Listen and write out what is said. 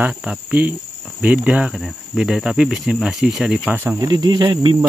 Tapi beda katanya, beda tapi masih bisa dipasang. Jadi saya bimbang.